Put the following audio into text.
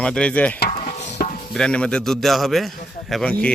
আমাদের এই যে বিরিয়ানির মধ্যে দুধ দেওয়া হবে এবং কি।